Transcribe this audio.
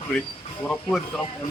ഉറപ്പുവരുത്തണം.